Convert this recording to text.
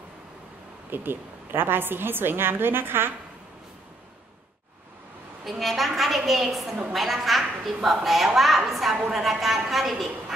เด็กๆระบายสีให้สวยงามด้วยนะคะ เป็นไงบ้างคะเด็กๆ สนุกไหมล่ะคะครูติ๊กบอกแล้วว่าวิชาบูรณาการถ้าเด็กๆ